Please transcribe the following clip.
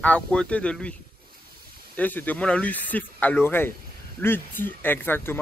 À côté de lui. Et ce démon-là lui siffle à l'oreille. Lui dit exactement.